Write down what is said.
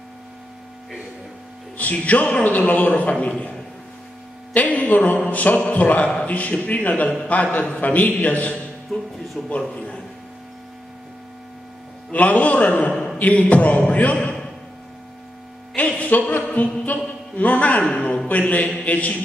Si giovano del lavoro familiare, tengono sotto la disciplina del pater familias tutti i subordinati, lavorano in proprio e soprattutto non hanno quelle